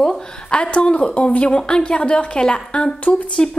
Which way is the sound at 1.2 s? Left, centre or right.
Left.